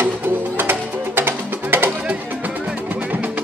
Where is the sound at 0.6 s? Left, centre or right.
Right.